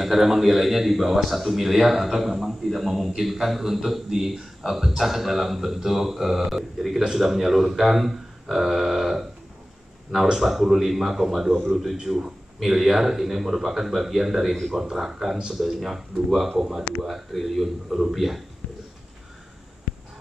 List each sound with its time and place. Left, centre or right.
0.0 s a man's voice: centre
10.4 s a man's voice: centre
15.6 s a man's voice: centre